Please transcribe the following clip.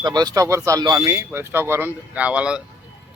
आता बस स्टॉपवर चाललो आम्ही. बस स्टॉपवरून गावाला.